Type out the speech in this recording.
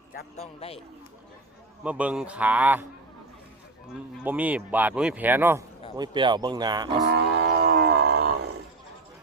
จับต้องได้ มาเบิ่งขา บ่มีบาดบ่มีแผลเนาะบ่มีเปรี้ยวเบิ่งหน้าเอา